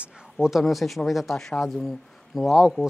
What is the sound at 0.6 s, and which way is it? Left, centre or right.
Speech, centre.